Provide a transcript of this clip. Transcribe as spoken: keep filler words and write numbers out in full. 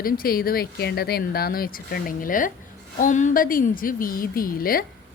ചെയ്ത് വെക്കേണ്ടത് എന്താണെന്ന് വെച്ചിട്ടുണ്ടെങ്കിൽ ഒമ്പത് ഇഞ്ച് വീതിയിൽ.